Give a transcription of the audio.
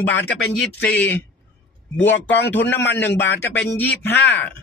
บาทก็เป็น24บวกกองทุนน้ำมัน1 บาทก็เป็น25